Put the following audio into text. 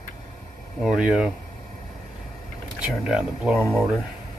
Audio. Turn down the blower motor.